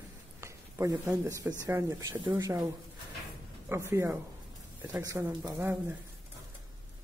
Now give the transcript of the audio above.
Bo nie będę specjalnie przedłużał, owijał tak zwaną bawełnę.